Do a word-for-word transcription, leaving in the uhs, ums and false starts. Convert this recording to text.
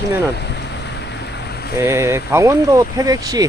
보시면은 에, 강원도 태백시.